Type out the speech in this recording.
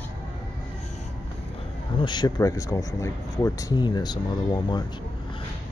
I know Shipwreck is going for like 14 at some other Walmarts.